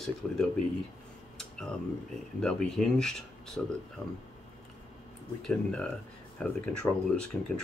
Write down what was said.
Basically, they'll be hinged so that we can have the controllers can control.